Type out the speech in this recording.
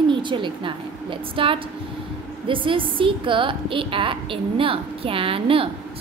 नीचे लिखना है। Let's start. This is C K A N, can.